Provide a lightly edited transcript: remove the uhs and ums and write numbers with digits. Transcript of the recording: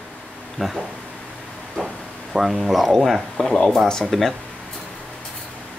Nè, khoan lỗ ha, khoan lỗ 3 cm.